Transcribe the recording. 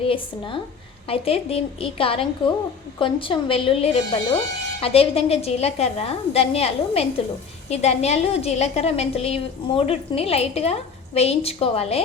చేస్తున్నా. అయితే ఈ కారంకు కొంచెం వెల్లుల్లి రెబ్బలు, అదేవిధంగా జీలకర్ర, ధనియాలు, మెంతులు. ఈ ధనియాలు, జీలకర్ర, మెంతులు ఈ మూడింటిని లైట్గా వేయించుకోవాలి.